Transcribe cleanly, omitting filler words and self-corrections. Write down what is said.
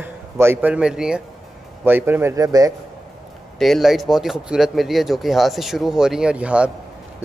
Wiper मिल रही है, wiper मिल रहा है back. Tail lights बहुत ही खूबसूरत मिल रही है जो कि यहाँ से शुरू हो रही हैं और यहाँ।